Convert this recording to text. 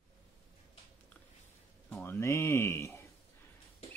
No niin.